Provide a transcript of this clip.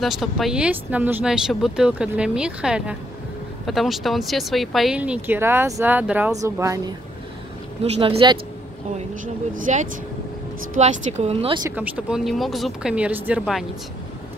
Да, чтобы поесть, нам нужна еще бутылка для Михаэля, потому что он все свои поильники разодрал зубами. Нужно взять... Ой, нужно будет взять с пластиковым носиком, чтобы он не мог зубками раздербанить.